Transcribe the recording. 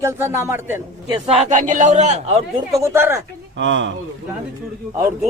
ಕೆಲಸ ನಾ ಮಾಡ್ತೇನೆ. ಕೇಸ ಹಾಕಂಗಿಲ್ಲ ಅವ್ರ, ಅವ್ರ ದುಡ್ಡು ತಗೋತಾರ. ಅವ್ರ.